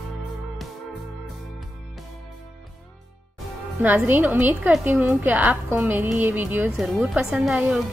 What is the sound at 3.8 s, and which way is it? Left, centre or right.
Speech, right.